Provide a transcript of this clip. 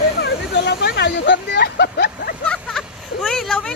มีแต่เราไม่มาอยู่คนเดียว อุ้ยเราไม่